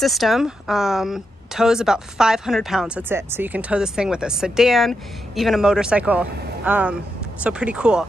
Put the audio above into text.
System tows about 500 pounds, that's it. So you can tow this thing with a sedan, even a motorcycle. So pretty cool.